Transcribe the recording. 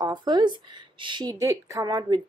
offers. She did come out with